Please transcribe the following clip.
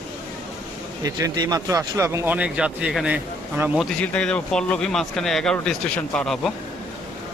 এই ট্রেনটি এইমাত্র আসলো এবং অনেক যাত্রী এখানে। আমরা মতিঝিল থেকে যাবো পল্লবী, মাঝখানে 11টি স্টেশন পার হব।